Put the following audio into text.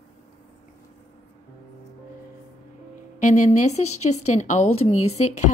And then this is just an old music